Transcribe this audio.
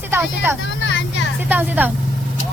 Sit down, sit down. Sit down, sit down.